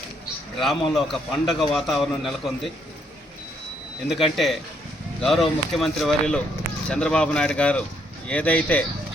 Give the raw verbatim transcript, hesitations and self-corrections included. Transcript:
గ్రామంలో ఒక పండగ వాతావరణం నెలకొంది. ఎందుకంటే గౌరవ ముఖ్యమంత్రి వర్యులు చంద్రబాబు నాయుడు గారు ఏదైతే